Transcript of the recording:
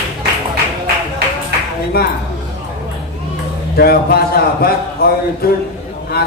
5. Dava Sahabat Khairuddin.